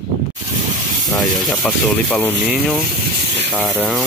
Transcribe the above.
Aí, ó, já passou limpa alumínio, o carão.